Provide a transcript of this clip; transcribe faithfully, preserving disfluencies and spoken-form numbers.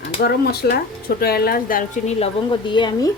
গরম মশলা, ছোটো এলাচ, দারুচিনি, লবঙ্গ দিয়ে আমি।